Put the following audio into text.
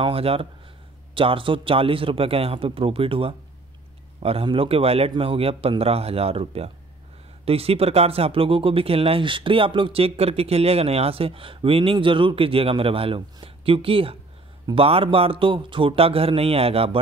9,440 रुपये का यहाँ पे प्रॉफिट हुआ और हम लोग के वॉलेट में हो गया 15,000 रुपया। तो इसी प्रकार से आप लोगों को भी खेलना है। हिस्ट्री आप लोग चेक करके खेलिएगा ना, यहाँ से विनिंग ज़रूर कीजिएगा मेरे भाई लोग, क्योंकि बार बार तो छोटा घर नहीं आएगा।